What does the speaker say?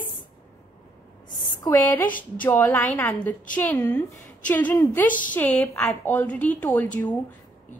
Squarish jawline and the chin. Children, this shape I've already told you.